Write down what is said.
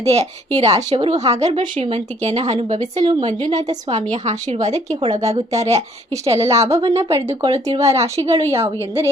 ಈ ರಾಶಿಯವರು ಆಗರ್ಭ ಶ್ರೀಮಂತಿಕೆಯನ್ನು ಅನುಭವಿಸಲು ಮಂಜುನಾಥ ಸ್ವಾಮಿಯ ಆಶೀರ್ವಾದಕ್ಕೆ ಒಳಗಾಗುತ್ತಾರೆ. ಇಷ್ಟೆಲ್ಲ ಲಾಭವನ್ನು ಪಡೆದುಕೊಳ್ಳುತ್ತಿರುವ ರಾಶಿಗಳು ಯಾವುವು ಎಂದರೆ.